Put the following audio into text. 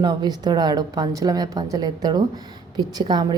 నవ్విస్తాడు ఆడు, పంచుల మీద పంచులు ఎత్తాడు, పిచ్చి కామెడీ.